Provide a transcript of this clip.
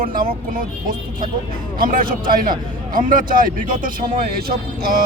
নামক কোনো বস্তু থাকুক, আমরা এসব চাই না। আমরা চাই বিগত সময়ে এসব।